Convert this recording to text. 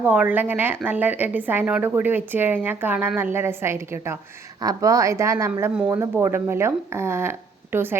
വോളിലിങ്ങനെ നല്ല ഡിസൈനോട് കൂടി വെച്ച് കഴിഞ്ഞാൽ കാണാൻ നല്ല രസമായിരിക്കും കേട്ടോ. അപ്പോൾ ഇതാ നമ്മൾ 3 ബോർഡുമ്മലും 2.